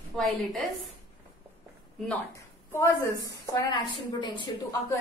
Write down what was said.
while it is not. Causes for an action potential to occur.